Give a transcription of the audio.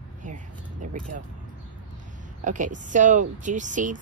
Here, there we go. Okay, so do you see